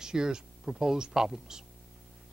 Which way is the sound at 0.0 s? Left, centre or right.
Centre.